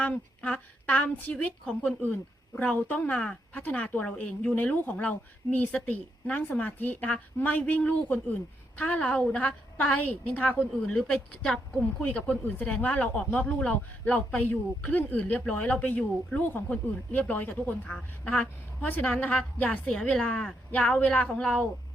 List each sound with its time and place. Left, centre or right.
0.0 s speech: centre
2.6 s speech: centre
11.4 s speech: centre
12.1 s speech: centre